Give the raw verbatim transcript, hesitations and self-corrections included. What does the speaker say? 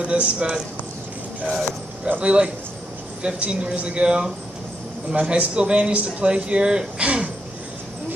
This, but uh, probably like fifteen years ago, when my high school band used to play here.